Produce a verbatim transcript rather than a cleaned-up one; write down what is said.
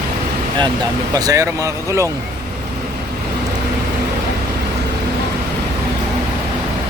Ayan, dami pasahero mga kagulong.